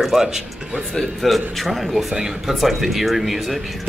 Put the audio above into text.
Much. What's the triangle thing? And it puts like the eerie music.